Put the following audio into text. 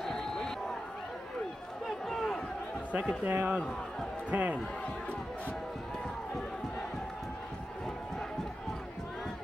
Second down, 10.